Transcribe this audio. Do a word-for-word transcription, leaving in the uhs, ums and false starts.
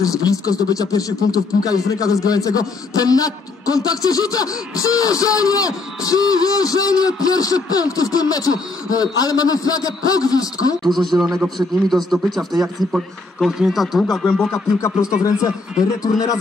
Jest blisko zdobycia pierwszych punktów, piłka już w rękach rozgrywającego. Ten na kontakcie rzuca! Przyłożenie! Przyłożenie! Pierwsze punkty w tym meczu! Ale mamy flagę po gwizdku. Dużo zielonego przed nimi do zdobycia w tej akcji. Kopnięta długa, głęboka piłka prosto w ręce returnera.